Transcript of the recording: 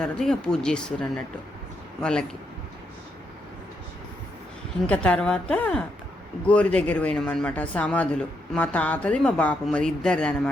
తర్వాత ఇక పూజ చేస్తారు అన్నట్టు వాళ్ళకి. ఇంకా తర్వాత గోరి దగ్గర పోయినాం అనమాట. సమాధులు మా తాతది మా బాపమ్మది ఇద్దరిది అనమాట.